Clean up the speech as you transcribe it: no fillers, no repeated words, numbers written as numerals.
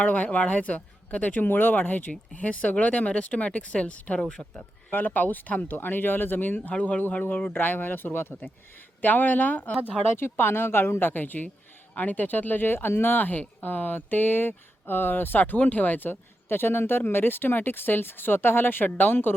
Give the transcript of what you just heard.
वाढायचं का त्याची मुळं वाढायची, हे सगळं त्या मेरिस्टमॅटिक सेल्स ठरवू शकतात. ज्यावेळेला पाऊस थांबतो आणि ज्यावेळेला जमीन हळूहळू हळूहळू ड्राय व्हायला सुरुवात होते, त्यावेळेला झाडाची पानं गाळून टाकायची आणि त्याच्यातलं जे अन्न आहे ते साठवून ठेवायचं. त्याच्यानंतर मेरिस्टमॅटिक सेल्स स्वतःला शटडाऊन करून.